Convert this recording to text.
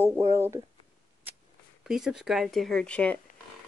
World. Please subscribe to her chat.